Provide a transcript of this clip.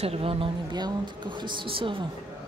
Czerwoną, nie białą, tylko Chrystusową.